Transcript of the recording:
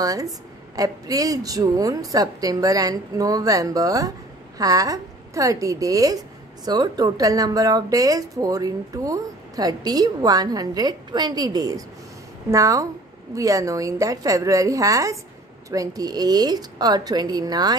Months April, June, September and November have 30 days. So total number of days 4 into 30, 120 days. Now we are knowing that February has 28 or 29.